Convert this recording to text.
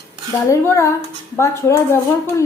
ডালের বড়া বা ছোলার ব্যবহার করলে।